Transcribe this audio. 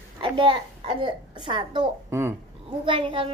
Ada satu. Bukan karena.